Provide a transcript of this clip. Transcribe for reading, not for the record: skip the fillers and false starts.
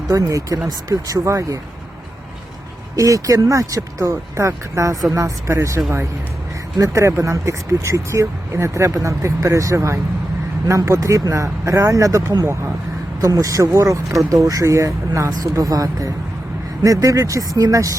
Закордонні, яке нам співчуває і яке начебто так за нас переживає. Не треба нам тих співчуттів і не треба нам тих переживань. Нам потрібна реальна допомога, тому що ворог продовжує нас убивати. Не дивлячись ні на